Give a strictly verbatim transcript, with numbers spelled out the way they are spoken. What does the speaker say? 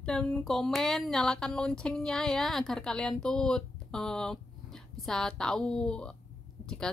Dan komen, nyalakan loncengnya ya, agar kalian tuh uh, bisa tahu jika.